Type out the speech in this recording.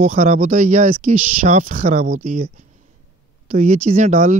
वो ख़राब होता है या इसकी शाफ्ट ख़राब होती है। तो ये चीज़ें डाल।